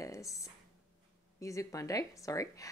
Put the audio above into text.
This Music Monday, sorry.